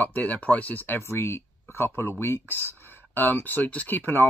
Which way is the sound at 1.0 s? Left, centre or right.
Left.